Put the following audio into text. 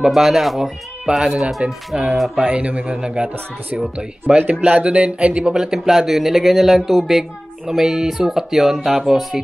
Baba na ako. Paano natin? Painumin ko na ng gatas nito si Utoy. Bahal templado na yun. Ay, hindi pa pala templado yun. Nilagay na lang tubig na may sukat yon. Tapos,